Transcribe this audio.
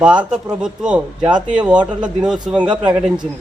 భారత ప్రభుత్వం జాతీయ ఓటర్ల దినోత్సవంగా ప్రకటించింది.